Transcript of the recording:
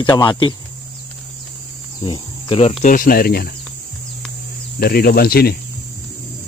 Kita mati. Nih, keluar terus airnya dari lubang sini.